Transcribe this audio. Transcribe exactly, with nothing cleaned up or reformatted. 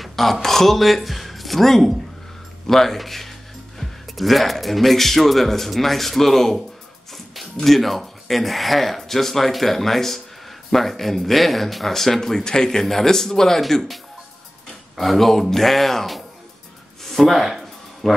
I pull it through like that and make sure that it's a nice little, you know, in half, just like that. Nice, nice. And then I simply take it. Now this is what I do. I go down flat.